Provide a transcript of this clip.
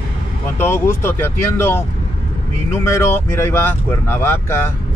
Con todo gusto te atiendo. Mi número, mira, ahí va, Cuernavaca.